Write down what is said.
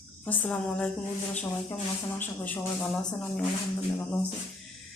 আসসালামু আলাইকুম বন্ধুরা, সবাই কেমন আছেন? আশা করি সবাই ভালো আছেন। আমি আলহামদুলিল্লাহ ভালো আছি।